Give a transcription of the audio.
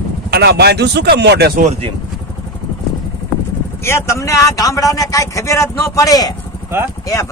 અને આ બાંધ્યું શું કામ મોઢે સોર જેમ? એ તમને આ ગામડાને કઈ ખબર જ ન પડે. હા? એ.